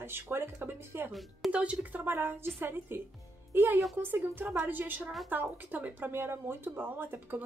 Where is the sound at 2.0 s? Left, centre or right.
Right.